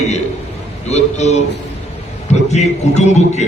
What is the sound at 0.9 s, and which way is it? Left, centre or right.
A man's voice, left.